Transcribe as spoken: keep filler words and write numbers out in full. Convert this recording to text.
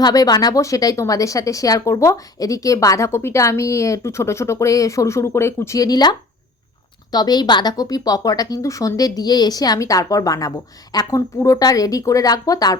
কীভাবে বানাবো সেটাই তোমাদের সাথে শেয়ার করব। এদিকে বাঁধাকপিটা আমি একটু ছোট ছোট করে সরু সরু করে কুচিয়ে নিলাম। তবে এই বাঁধাকপি পকোড়াটা কিন্তু সন্ধে দিয়ে এসে আমি তারপর বানাবো। এখন পুরোটা রেডি করে রাখবো, তারপর।